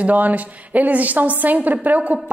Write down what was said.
Donos, eles estão sempre preocupados.